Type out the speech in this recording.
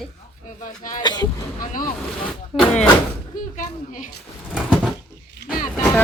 เออบ่ใช่บ่เอาน้อง แม่ คือกันแท้หน้าตา